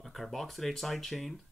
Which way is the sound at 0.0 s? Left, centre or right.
Centre.